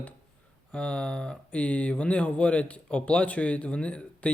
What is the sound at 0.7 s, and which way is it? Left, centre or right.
Speech, left.